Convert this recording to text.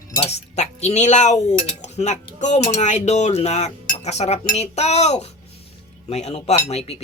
Basta kinilaw. Nako mga idol, napakasarap nito. May ano pa, may pipi.